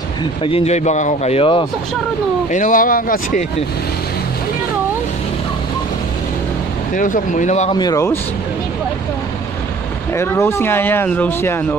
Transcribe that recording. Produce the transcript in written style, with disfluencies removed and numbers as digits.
Nag-enjoy ba ako kayo? Tusok siya ron, oh. Ay, hinawakan kasi. Ano yung rose? Tinusok mo, hinawakan mo yung rose? Hindi po ito. Eh, rose nga yan, rose yan.